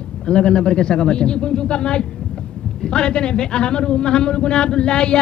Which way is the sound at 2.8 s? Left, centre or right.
Left.